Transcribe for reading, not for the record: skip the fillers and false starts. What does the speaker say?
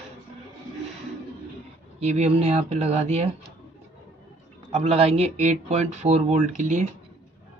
ये भी हमने यहाँ पे लगा दिया है। अब लगाएंगे 8.4 वोल्ट के लिए।